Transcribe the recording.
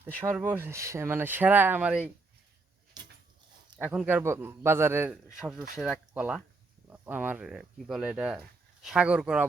মানে সেরা আমার এই এখনকার বাজারের সর্বসেরা কলা আমার কি বলে এটা সাগর কলা।